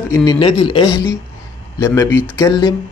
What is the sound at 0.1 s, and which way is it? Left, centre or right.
Speech, centre.